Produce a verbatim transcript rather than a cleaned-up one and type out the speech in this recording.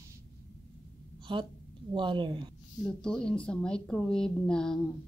Hot water. Lutuin sa microwave ng